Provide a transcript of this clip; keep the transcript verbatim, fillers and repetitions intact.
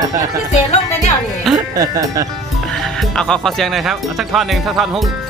พิเศษลงในแนวนี้ เอาขอขอเสียงหน่อยครับเอาสักท่อนหนึ่งสักท่อนฮุก